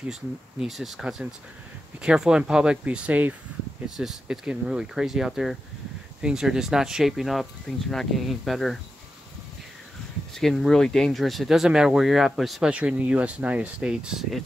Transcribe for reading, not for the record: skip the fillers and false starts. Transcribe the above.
Nephews, nieces, cousins. Be careful in public. Be safe. It's getting really crazy out there. Things are just not shaping up. Things are not getting any better. It's getting really dangerous. It doesn't matter where you're at, but especially in the U.S. United States.